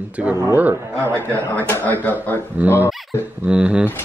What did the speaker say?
To go to work. I like that. I like that. I like that. I like that.